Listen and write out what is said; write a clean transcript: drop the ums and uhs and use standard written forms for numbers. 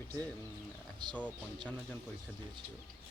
155 জন পরীক্ষা দিয়েছিল।